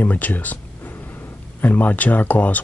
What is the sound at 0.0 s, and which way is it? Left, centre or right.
Speech, left.